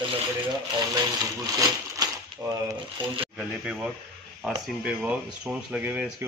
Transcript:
करना पड़ेगा online, Google से, फोन पे। गले पे वर्क, आस्तीन पे वर्क, स्टोन्स लगे हुए हैं इसके।